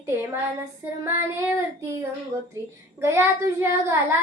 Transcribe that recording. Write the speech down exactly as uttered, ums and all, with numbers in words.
ते मानस मानेवरती गंगोत्री, गया तुझ्या गाला.